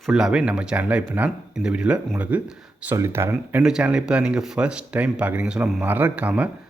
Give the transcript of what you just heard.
ஃபுல்லாகவே நம்ம சேனலில் இப்போ நான் இந்த வீடியோவில் உங்களுக்கு சொல்லித்தரேன். என்னோடய சேனலை இப்போ தான் நீங்கள் ஃபர்ஸ்ட் டைம் பார்க்குறீங்க சொன்னால் மறக்காமல்